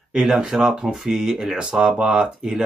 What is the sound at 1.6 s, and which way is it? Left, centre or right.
Speech, right.